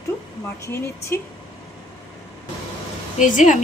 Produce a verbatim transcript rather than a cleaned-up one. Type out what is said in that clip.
একটু মাখিয়ে নিচ্ছি। এই যে আমি।